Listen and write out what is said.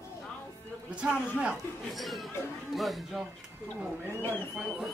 The time is now. Love you, Joe. Come on, man. Love you, Frank.